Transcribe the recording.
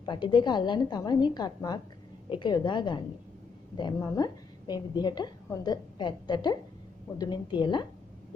පටි දෙක අල්ලන්න තමයි මේ කට් මාක් එක යොදාගන්නේ. දැන් මම මේ විදිහට හොඳ පැත්තට මුදුනින් තියලා.